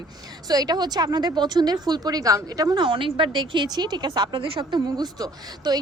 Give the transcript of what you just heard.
So এটা হচ্ছে আপনাদের পছন্দের ফুলপরি গাউন। এটা মনে হয় অনেকবার দেখিয়েছি, ঠিক আছে, আপনাদের সব তো মুখস্থ। তো।